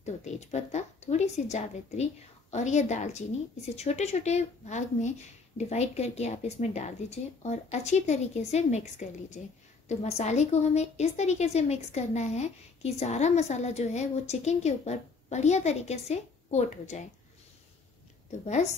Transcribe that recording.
तो तेज़पत्ता, थोड़ी सी जावित्री और ये दालचीनी, इसे छोटे छोटे भाग में डिवाइड करके आप इसमें डाल दीजिए और अच्छी तरीके से मिक्स कर लीजिए। तो मसाले को हमें इस तरीके से मिक्स करना है कि सारा मसाला जो है वो चिकन के ऊपर बढ़िया तरीके से कोट हो जाए। तो बस।